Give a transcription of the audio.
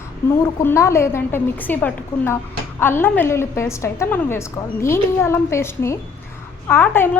నూరుకున్నా లేదంటే మిక్సీ పట్టుకున్న అల్లం వెల్లుల్లి పేస్ట్ అయితే మనం వేసుకోవాలి. నేను ఈ అల్లం పేస్ట్ని ఆ టైంలో.